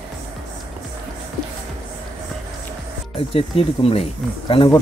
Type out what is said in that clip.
Che ti di kumle. Kana.